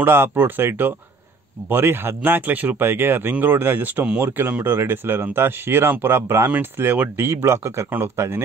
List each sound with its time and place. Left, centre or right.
0.0 s speech: right